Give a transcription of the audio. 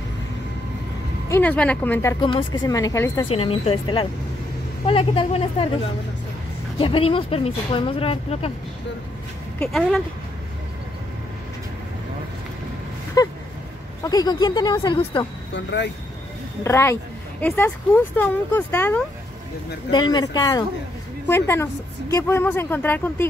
Y nos van a comentar cómo es que se maneja el estacionamiento de este lado. Hola, ¿qué tal? Buenas tardes. Hola, buenas tardes. Ya pedimos permiso, ¿podemos grabar el local? Claro. Ok, adelante. Ok, ¿con quién tenemos el gusto? Con Ray. Ray, estás justo a un costado del mercado. Cuéntanos, ¿qué podemos encontrar contigo?